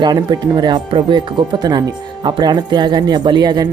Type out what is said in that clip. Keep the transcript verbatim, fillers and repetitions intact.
ప్రాణం పెట్టిన మరి ఆ ప్రభు యొక్క గొప్పతనాన్ని, ఆ ప్రాణ త్యాగాన్ని, ఆ బలియాగాన్ని.